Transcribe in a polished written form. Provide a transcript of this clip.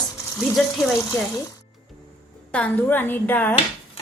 भिजत ठेवायची आहे. तांदूळ आणि डाळ.